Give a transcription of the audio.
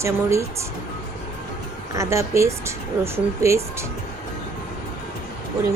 কাঁচামরিচ, আদা পেস্ট, রসুন পেস্ট।